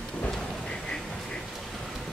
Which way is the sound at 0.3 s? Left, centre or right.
Centre.